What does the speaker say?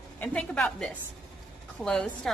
And think about this. Clothes start.